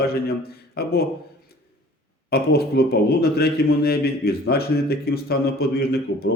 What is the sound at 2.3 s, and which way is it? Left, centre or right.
A man's voice, left.